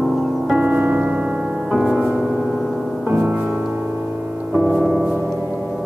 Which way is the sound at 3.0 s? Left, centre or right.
Right.